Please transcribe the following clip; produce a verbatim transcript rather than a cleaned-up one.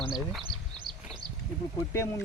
అనేది. ఇప్పుడు కొట్టే ముందు.